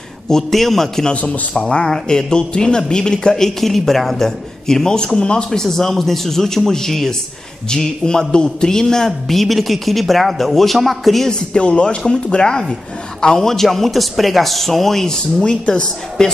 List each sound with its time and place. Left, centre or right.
0.3 s a man's voice: centre
1.1 s speech: left
1.6 s a man's voice: centre
11.2 s a man's voice: left